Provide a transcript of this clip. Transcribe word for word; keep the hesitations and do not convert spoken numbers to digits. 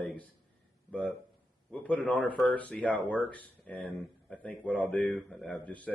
Legs. But we'll put it on her first, see how it works, and I think what I'll do, I've just said.